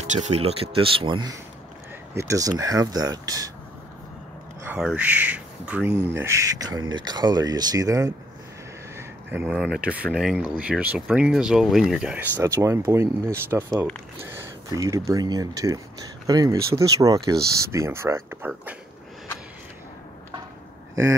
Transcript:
If we look at this one, it doesn't have that harsh greenish kind of color. You see that? And we're on a different angle here. So bring this all in, you guys. That's why I'm pointing this stuff out for you to bring in too. But anyway, so this rock is being fracked apart.